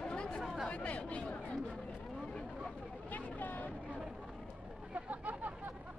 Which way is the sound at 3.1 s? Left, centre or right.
Left.